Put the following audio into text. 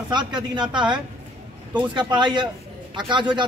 बरसात का दिन आता है तो उसका पढ़ाई आकाश हो जाता।